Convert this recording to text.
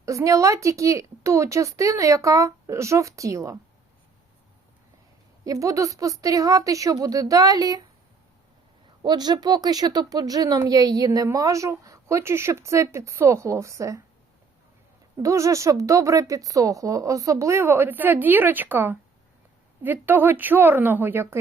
Зняла тільки ту частину, яка жовтіла. І буду спостерігати, що буде далі. Отже, поки що топоджином я її не мажу, хочу, щоб це підсохло все. Дуже, щоб добре підсохло. Особливо оця дірочка від того чорного, який.